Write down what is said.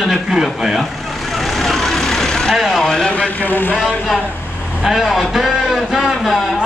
Il n'y en a plus après, hein. Alors, la voiture ouverte. Alors, deux hommes.